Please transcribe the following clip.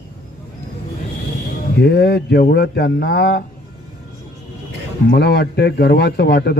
हे जेवढं त्यांना मला वाटतंय गर्वाचं वाटत.